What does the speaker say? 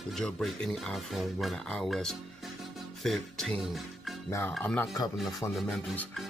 To jailbreak any iPhone running iOS 15. Now, I'm not covering the fundamentals.